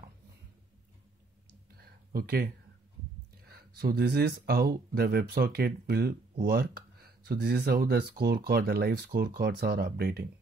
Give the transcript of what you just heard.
Okay, so this is how the WebSocket will work. So this is how the scorecard, the live scorecards are updating.